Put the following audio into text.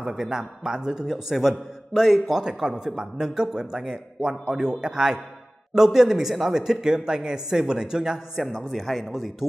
Về Việt Nam bán dưới thương hiệu Seven. Đây có thể còn một phiên bản nâng cấp của em tai nghe OneOdio F2. Đầu tiên thì mình sẽ nói về thiết kế em tai nghe Seven này trước nhá, xem nó có gì hay, nó có gì thú.